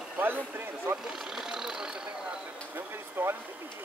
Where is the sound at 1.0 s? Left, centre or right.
Centre.